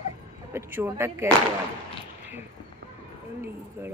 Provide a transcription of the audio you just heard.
चोटा कैसे आ।